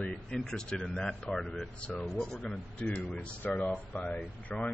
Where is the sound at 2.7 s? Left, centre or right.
Left.